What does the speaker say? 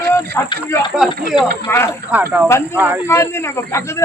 கத்தியோ. வந்து உட்கார்ந்து நம்ம பக்கத்துல.